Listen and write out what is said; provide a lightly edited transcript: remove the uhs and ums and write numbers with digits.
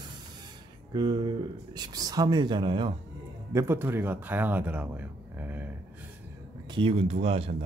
그 13회잖아요. 레퍼토리가 다양하더라고요. 예. 기획은 누가 하셨나요?